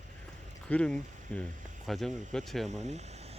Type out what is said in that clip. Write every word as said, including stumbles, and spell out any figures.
그런 예, 과정을 거쳐야만이.